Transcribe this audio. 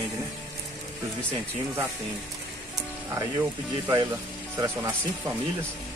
Né? Que os vicentinos atendem. Aí eu pedi para ela selecionar 5 famílias.